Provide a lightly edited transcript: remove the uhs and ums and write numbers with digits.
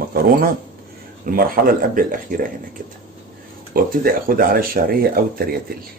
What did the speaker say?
المكرونه المرحلة اللي قبل الأخيرة هنا كده، وابتدي اخدها على الشعرية أو الترياتيل.